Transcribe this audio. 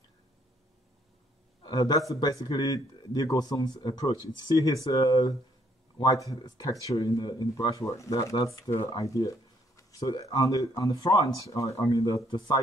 That's basically Liu Guosong's approach. You see his white texture in the brushwork. That's the idea. So on the front, I mean the side.